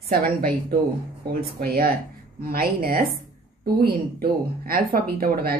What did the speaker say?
7 by 2 whole square minus 2 into alpha பீட்டாவோட value.